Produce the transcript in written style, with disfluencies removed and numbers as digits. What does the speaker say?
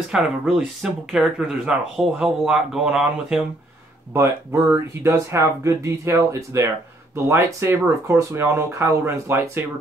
It's kind of a really simple character. There's not a whole hell of a lot going on with him, but where he does have good detail, it's there. The lightsaber, of course, we all know Kylo Ren's lightsaber.